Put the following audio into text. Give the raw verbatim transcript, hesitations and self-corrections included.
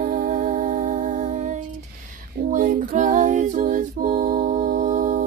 When Christ was born.